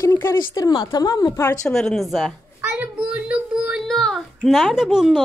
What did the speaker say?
Karıştırma, tamam mı parçalarınızı? Anne burnu burnu. Nerede burnu?